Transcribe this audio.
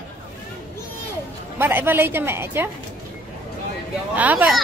Ba đẩy vali cho mẹ chứ. Đó, ba.